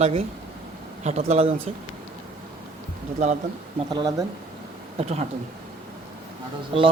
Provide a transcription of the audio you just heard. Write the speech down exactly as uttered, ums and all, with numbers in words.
লাগে হাঁটাত লালা দেন, হাঁটাত লালা দেন, মাথা লালা দেন, একটু হাঁটেন। আল্লাহ।